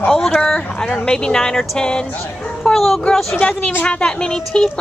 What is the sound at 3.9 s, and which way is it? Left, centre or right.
Speech, centre.